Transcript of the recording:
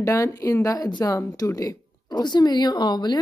Done in the exam today. تسیں میریاں آہ والیاں۔